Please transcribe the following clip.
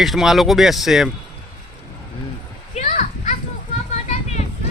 લિસ્ટમાં આ લોકો બેસશે એમ.